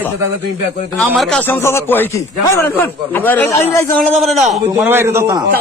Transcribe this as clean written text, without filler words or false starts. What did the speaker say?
আমার কাসেম চাচা কয় কি? তোমার বাইরে তো না।